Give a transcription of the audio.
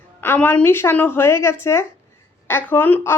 আমার মিশানো হয়ে গেছে। এখন।